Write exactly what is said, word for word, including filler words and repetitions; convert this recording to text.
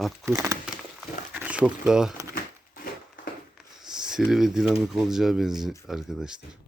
Akkurt çok daha seri ve dinamik olacağı benziyor arkadaşlar.